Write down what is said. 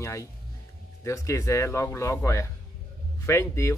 Aí. Se Deus quiser, logo, logo, olha. Fé em Deus.